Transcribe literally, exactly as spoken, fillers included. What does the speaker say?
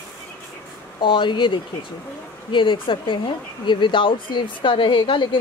और ये देखिए जी, ये देख सकते हैं, ये विदाउट स्लीव्स का रहेगा, लेकिन।